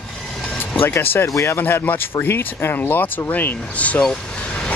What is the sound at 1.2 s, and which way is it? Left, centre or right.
Speech, left.